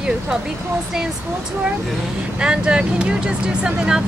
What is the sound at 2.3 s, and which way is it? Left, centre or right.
Speech, centre.